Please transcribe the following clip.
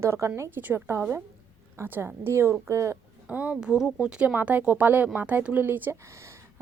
দরকার নেই, কিছু একটা হবে। আচ্ছা, দিয়ে ওকে ভুরু কুঁচকে মাথায় কপালে মাথায় তুলে নিয়েছে।